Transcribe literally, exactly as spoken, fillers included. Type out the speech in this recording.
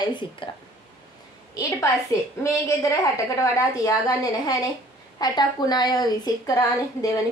විසික් කරා. ඊට පස්සේ මේ ගෙදර හැටකට වඩා තියාගන්නේ නැහැනේ. හැටක් වුණ අය විසික් කරානේ දෙවෙනි.